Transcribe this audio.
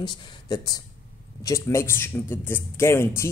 that just guarantees.